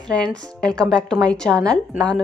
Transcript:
Friends, welcome back to my channel. ನಾನು